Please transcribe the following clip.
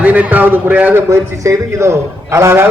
18வது முறையாக முயற்சி செய்து இதோ அழகாக.